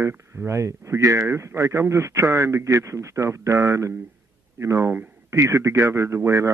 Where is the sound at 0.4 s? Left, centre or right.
Right.